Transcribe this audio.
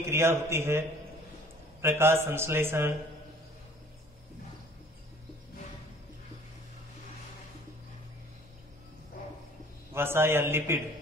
क्रिया होती है प्रकाश संश्लेषण, वसा या लिपिड।